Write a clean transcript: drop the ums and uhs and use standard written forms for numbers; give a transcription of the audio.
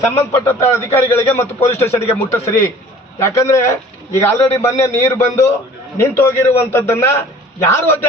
ಸಂಬಂಧಪಟ್ಟ ಅಧಿಕಾರಿಗಳಿಗೆ ಮತ್ತು ಪೊಲೀಸ್ ಸ್ಟೇಷನ್ಗೆ ಮುಟ್ಟಿಸ್ರಿ. ಯಾಕಂದ್ರೆ ಈಗ ಆಲ್ರೆಡಿ ಮೊನ್ನೆ ನೀರು ಬಂದು ನಿಂತು ಹೋಗಿರುವಂಥದ್ದನ್ನ ಯಾರು ಅಡ್ಡ.